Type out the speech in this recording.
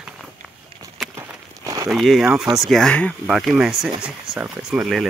तो ये यहाँ फंस गया है, बाकी मैं ऐसे ऐसे सरफेस में ले लेता।